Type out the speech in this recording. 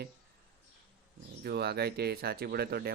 જો આગાહી તે સાચી પડે તો ડેમ.